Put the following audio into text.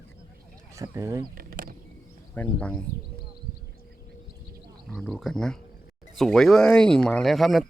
สัตว์เลย แว่นบัง เราดูกันนะ สวยเว้ย มาแล้วครับนะ